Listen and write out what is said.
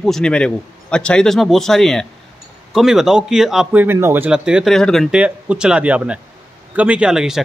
पूछनी मेरे को, अच्छाई तो इसमें बहुत सारी हैं, कमी बताओ कि आपको एक महीना होगा चलाते हुए, 63 घंटे कुछ चला दिया आपने, कमी क्या लगी इस?